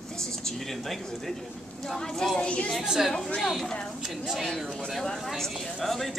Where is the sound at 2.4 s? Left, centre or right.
Left.